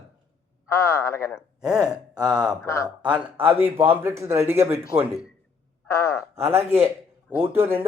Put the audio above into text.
అలాగేనండి. అవి పాంప్లెట్లు రెడీగా పెట్టుకోండి. అలాగే ఒకటో రెండో.